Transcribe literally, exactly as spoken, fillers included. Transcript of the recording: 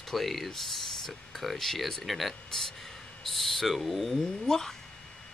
Plays, because she has internet. So.